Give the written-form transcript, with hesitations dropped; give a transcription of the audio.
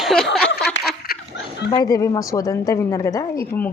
By the way, మా సోదంతా విన్నారు కదా ఇప్పుడు.